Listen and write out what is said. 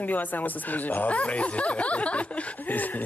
Била само с мъже. Добре.